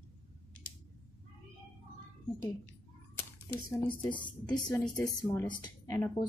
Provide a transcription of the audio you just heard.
Okay, this one is the smallest and opposite.